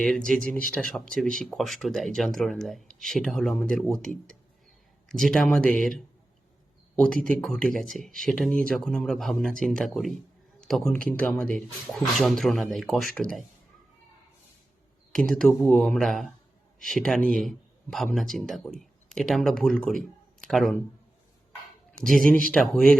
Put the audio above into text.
যে জিনিসটা সবচেয়ে বেশি কষ্ট দেয়, যন্ত্রণা দেয়, সেটা হলো আমাদের অতীত। যেটা আমাদের অতীতে ঘটে গেছে, সেটা নিয়ে যখন আমরা ভাবনা চিন্তা করি, তখন কিন্তু আমাদের খুব যন্ত্রণা দেয়, কষ্ট দেয়। কিন্তু তবুও আমরা সেটা নিয়ে ভাবনা চিন্তা করি। এটা আমরা ভুল করি, কারণ যে জিনিসটা হয়ে।